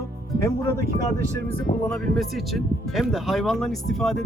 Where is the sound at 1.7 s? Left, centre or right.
Left.